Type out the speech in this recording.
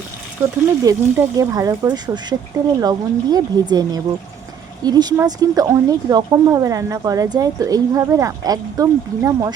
প্রথমে বেগুনটাকে ভালো করে সর্ষের তেলে লবণ দিয়ে ভেজে নেব। ইলিশ মাছ কিন্তু অনেক রকমভাবে রান্না করা যায়, তো এইভাবে একদম বিনা।